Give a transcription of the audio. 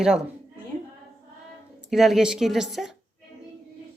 Ayıralım. Niye? Hilal geç gelirse.